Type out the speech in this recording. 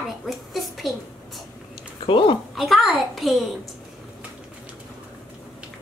With this paint. Cool. I call it paint.